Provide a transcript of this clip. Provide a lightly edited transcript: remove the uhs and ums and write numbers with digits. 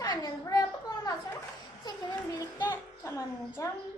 Tanenizi buraya yapıp ondan sonra tekini birlikte tamamlayacağım.